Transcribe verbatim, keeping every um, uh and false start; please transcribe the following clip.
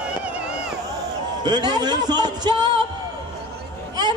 एक बार मेरे साथ। Punjab.